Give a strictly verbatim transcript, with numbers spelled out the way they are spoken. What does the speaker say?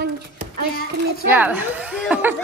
Ja. Ja.